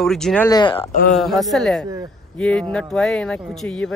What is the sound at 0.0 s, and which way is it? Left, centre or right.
Speech, centre.